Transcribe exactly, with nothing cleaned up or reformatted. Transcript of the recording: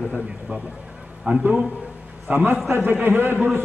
బాబా అంటూ సమస్త జగహే గురు.